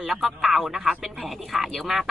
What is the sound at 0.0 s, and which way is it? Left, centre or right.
Speech, centre.